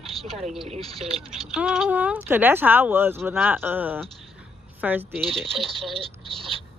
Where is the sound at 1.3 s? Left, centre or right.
Centre.